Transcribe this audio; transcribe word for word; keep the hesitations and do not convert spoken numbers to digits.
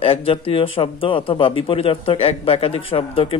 এক জাতীয় শব্দ অথবা বিপরীতার্থক এক বা একাধিক শব্দকে।